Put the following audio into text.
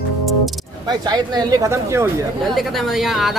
भाई चाय इतना जल्दी खत्म क्यों हुई है? जल्दी खत्म है यहाँ आधा।